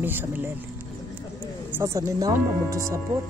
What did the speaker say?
Misha milele. Sasa ninaomba mtu support.